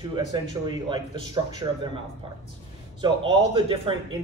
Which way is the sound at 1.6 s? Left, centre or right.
Centre.